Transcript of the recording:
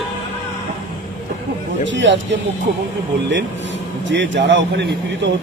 বলছি, আজকে মুখ্যমন্ত্রী বললেন যে যারা ওখানে নিপীড়িত।